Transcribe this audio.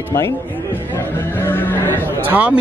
Mine? Tommy.